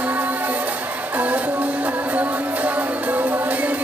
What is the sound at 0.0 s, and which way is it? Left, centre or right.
Music, right.